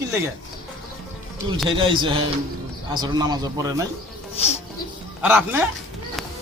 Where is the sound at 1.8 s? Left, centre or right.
Centre.